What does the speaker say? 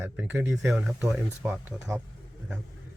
เป็นเครื่องดีเซลนะครับ ตัว M Sport ตัวท็อปนะครับ